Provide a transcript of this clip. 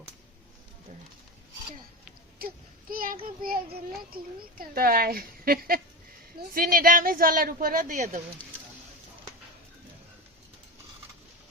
তুই আগে ভেজে না চিনি। তাই চিনিটা আমি জলের উপরে দিয়ে দেবো।